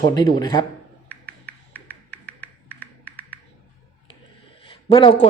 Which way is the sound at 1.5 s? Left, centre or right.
Centre.